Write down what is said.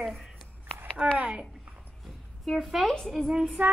Alright. Your face is inside.